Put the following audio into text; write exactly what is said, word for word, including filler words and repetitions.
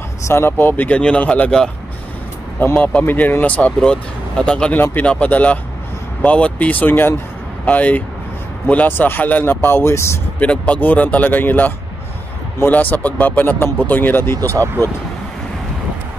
Sana po bigyan nyo ng halaga ang mga pamilya nyo nasa abroad at ang kanilang pinapadala. Bawat piso niyan ay mula sa halal na pawis, pinagpaguran talaga nila mula sa pagbabanat ng buto nila dito sa abroad.